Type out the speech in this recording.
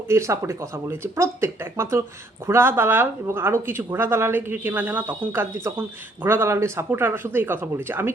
এর সাপোর্টে কথা বলেছে প্রত্যেকটা, একমাত্র ঘোড়া দালাল এবং আরও কিছু ঘোড়া দালালে কিছু চেনা জানা তখনকার তখন ঘোড়া দালালের সাপোর্টাররা শুধু এই কথা বলেছে। আমি।